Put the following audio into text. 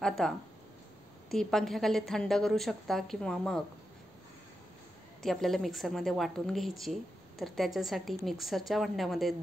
आता ती पंख्याखाली थंड करू शकता किंवा मग ती आपल्याला मिक्सरमध्ये वाटून घ्यायची. तर त्याच्यासाठी मिक्सरच्या भांड्यामध्ये.